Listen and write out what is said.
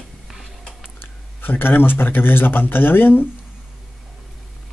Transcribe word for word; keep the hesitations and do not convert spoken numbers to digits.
Acercaremos para que veáis la pantalla bien.